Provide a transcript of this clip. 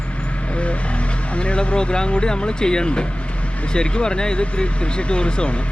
അങ്ങനെയുള്ള പ്രോഗ്രാം കൂടി നമ്മൾ ചെയ്യുന്നുണ്ട്. ശരിക്കും പറഞ്ഞാൽ ഇത് കൃഷി ടൂറിസമാണ്.